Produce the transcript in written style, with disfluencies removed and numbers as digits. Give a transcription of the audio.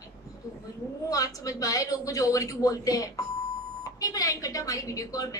तो ओवर हूँ, आज समझ में आया लोग मुझे ओवर क्यों बोलते हैं। यहीं पर एंड करते हैं हमारी वीडियो को और मैं।